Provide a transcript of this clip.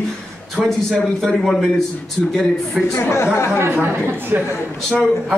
27, 31 minutes to get it fixed up, that kind of wrapping. So I